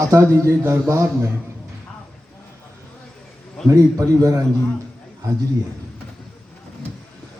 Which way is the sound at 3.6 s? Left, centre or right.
Right.